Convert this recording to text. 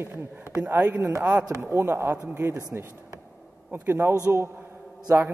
Den eigenen Atem, ohne Atem geht es nicht. Und genauso sagen